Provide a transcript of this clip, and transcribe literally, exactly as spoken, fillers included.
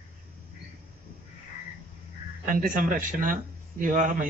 తండ్రి సంరక్షణ, వివాహం.